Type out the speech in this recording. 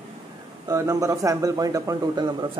Number of sample point upon total number of.